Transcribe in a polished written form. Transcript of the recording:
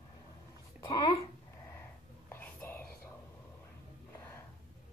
Te.